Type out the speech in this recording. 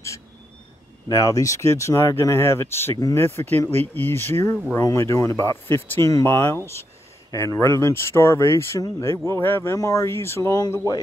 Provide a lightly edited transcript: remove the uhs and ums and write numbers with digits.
Now, these kids and I are going to have it significantly easier. We're only doing about 15 miles, and rather than starvation, they will have MREs along the way.